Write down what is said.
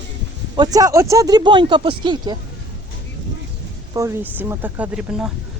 Оця дрібонька по скільки? По 8, отака дрібна.